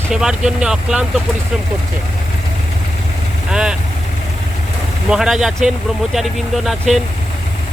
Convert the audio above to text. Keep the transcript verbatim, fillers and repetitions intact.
সেবার জন্য অক্লান্ত পরিশ্রম করছে। হ্যাঁ, মহারাজ আছেন, ব্রহ্মচারীবৃন্দ আছেন।